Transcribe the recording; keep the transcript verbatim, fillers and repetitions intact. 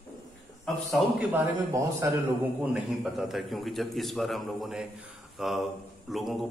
अब साउल के बारे में बहुत सारे लोगों को नहीं पता था, क्योंकि जब इस बार हम लोगों ने आ, लोगों को।